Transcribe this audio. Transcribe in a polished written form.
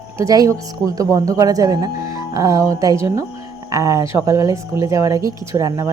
তো যাই হোক, স্কুল তো বন্ধ করা যাবে না, তাই জন্য সকালবেলায় স্কুলে যাওয়ার আগে কিছু রান্না।